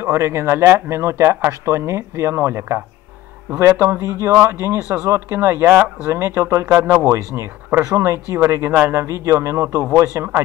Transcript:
Originale minutę 8:11. В этом видео Дениса Зоткина я заметил только одного из них. Прошу найти в оригинальном видео минуту 8.